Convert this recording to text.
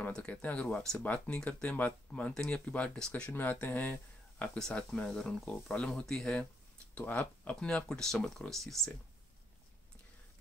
तो कहते हैं अगर वो आपसे बात नहीं करते हैं, बात मानते नहीं आपकी बात, डिस्कशन में आते हैं आपके साथ में, अगर उनको प्रॉब्लम होती है तो आप अपने आप को डिस्टर्ब मत करो इस चीज़ से।